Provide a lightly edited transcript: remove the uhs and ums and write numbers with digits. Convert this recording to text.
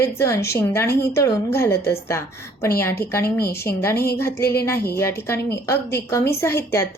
जण शेंगदाणेही तळून घालत असता, पण या ठिकाणी मी शेंगदाणेही घातलेले नाही. या ठिकाणी मी अगदी कमी साहित्यात.